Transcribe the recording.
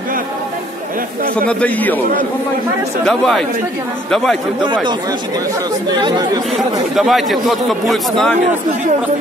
Что надоело уже. Давайте, давайте, давайте. Давайте тот, кто будет с нами.